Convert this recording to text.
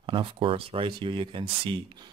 And of course, right here you can see